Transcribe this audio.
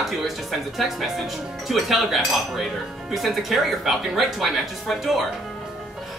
Binoculars just sends a text message to a telegraph operator, who sends a carrier falcon right to iMatch's front door.